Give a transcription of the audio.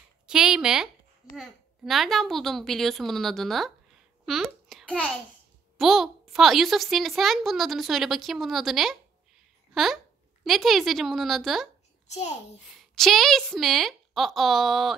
K mi? Nereden buldun biliyorsun bunun adını? Hı? K. Bu Yusuf sen bunun adını söyle bakayım, bunun adı ne? Ha? Ne teyzeciğim bunun adı? Chase. Chase mi? Aa.